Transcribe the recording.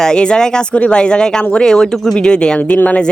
এই জায়গায় কাজ করি বা এই জায়গায় কাম করি, ওইটুকু ভিডিও দিই আমি দিন মানে।